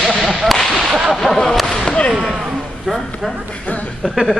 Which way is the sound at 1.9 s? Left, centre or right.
Left.